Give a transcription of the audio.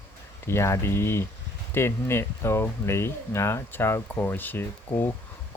ဒီဟာဒီ1 2 3 4 5 6 9 8 9။